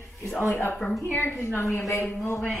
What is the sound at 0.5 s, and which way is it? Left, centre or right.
A woman's voice, left.